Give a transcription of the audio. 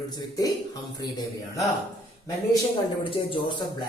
വ്യക്തി Humphrey ഡേവിയാണ്. Magnesium കണ്ടുപിടിച്ചത് Joseph.